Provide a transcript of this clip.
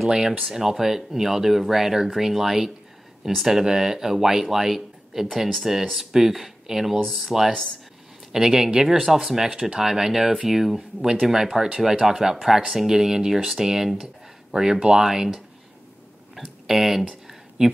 Lamps, and I'll put, you know, I'll do a red or green light instead of a white light. It tends to spook animals less. And again, give yourself some extra time. I know if you went through my part 2, I talked about practicing getting into your stand or your blind, and you